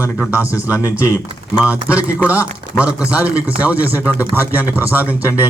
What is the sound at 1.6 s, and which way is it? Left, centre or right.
A man's voice, centre.